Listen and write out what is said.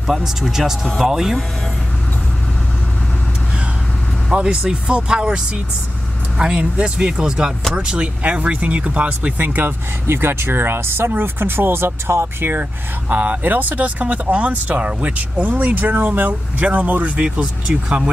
Buttons to adjust the volume. Obviously, full power seats. I mean, this vehicle has got virtually everything you could possibly think of. You've got your sunroof controls up top here. It also does come with OnStar, which only General Motors vehicles do come with.